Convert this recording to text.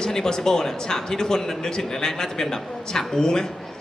Mission Impossible เนี่ยฉากที่ทุกคนนึกถึงแรกๆน่าจะเป็นแบบฉากบู๊ไหม?